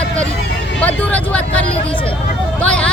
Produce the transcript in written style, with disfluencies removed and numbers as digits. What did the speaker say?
કરી, બધું રજૂઆત કરી લીધી છે, તો આ.